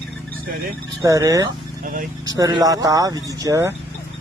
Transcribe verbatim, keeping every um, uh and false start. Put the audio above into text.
Cztery. Cztery. Cztery lata, widzicie?